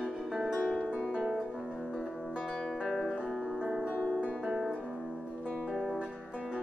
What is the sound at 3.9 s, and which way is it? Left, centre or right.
Music, left.